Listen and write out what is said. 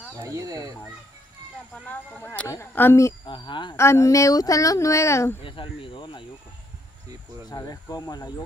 Allí de... A mí me gustan los nuegados. Es almidón la yuca. Sí, puro. ¿Sabes cómo es la yuca?